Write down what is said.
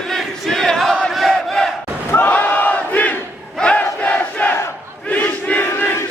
AKP! Katil! PKK! İşbirlikçi!